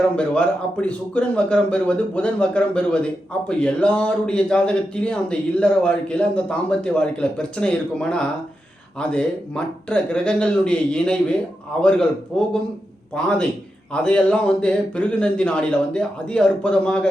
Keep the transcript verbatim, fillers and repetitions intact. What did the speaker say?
பெறுவார். அப்படி சுக்கிரன் வக்கரம் பெறுவது, புதன் வக்கரம் பெறுவது, அப்போ எல்லாருடைய ஜாதகத்திலையும் அந்த இல்லற வாழ்க்கையில், அந்த தாம்பத்திய வாழ்க்கையில் பிரச்சனை இருக்குமானா, அது மற்ற கிரகங்களுடைய இணைவு, அவர்கள் போகும் பாதை, அதையெல்லாம் வந்து பிருகுநந்தி நாடியில் வந்து அதி அற்புதமாக.